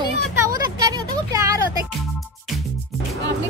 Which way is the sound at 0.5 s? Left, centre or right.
Centre.